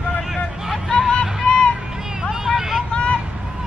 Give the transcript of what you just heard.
Let's go, offense! Go to work, O-line!